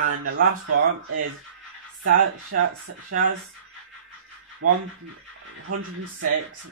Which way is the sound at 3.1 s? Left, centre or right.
Right.